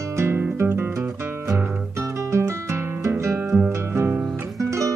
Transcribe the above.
(no speech)